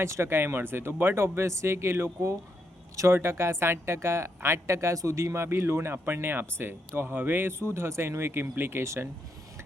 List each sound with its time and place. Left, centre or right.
0.0 s a woman's voice: right
3.1 s a woman's voice: right
7.6 s a woman's voice: right